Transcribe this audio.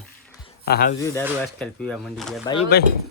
આ હાવજી દારૂ આજકાલ પીવા માંડી ગયા. બાયુભાઈ.